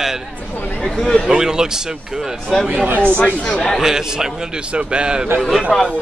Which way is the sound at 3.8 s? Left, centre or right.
Centre.